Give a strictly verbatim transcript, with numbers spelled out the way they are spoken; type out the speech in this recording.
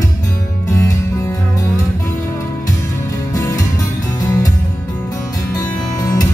No one control you.